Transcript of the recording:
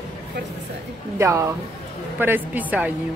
По расписанию. Да, по расписанию.